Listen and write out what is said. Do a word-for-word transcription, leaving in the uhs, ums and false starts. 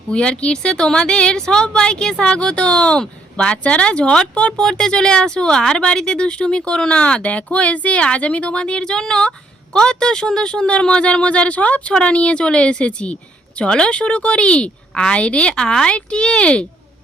We are কিডসে তোমাদের সবাইকে স্বাগতম। বাচ্চারা ঝটপট পড়তে চলে আসো, আর বাড়িতে দুষ্টুমি করো না। দেখো এসে আজ আমি তোমাদের জন্য কত সুন্দর সুন্দর মজার মজার সব ছড়া নিয়ে চলে এসেছি। চলো শুরু করি। আয় রে আয় টিয়ে।